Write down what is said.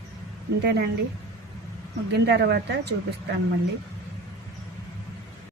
అంతేనండి. ముగ్గిన తర్వాత చూపిస్తాను మళ్ళీ.